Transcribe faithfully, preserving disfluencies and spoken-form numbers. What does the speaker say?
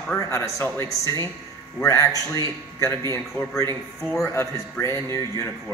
Out of Salt Lake City. We're actually gonna be incorporating four of his brand new unicorns.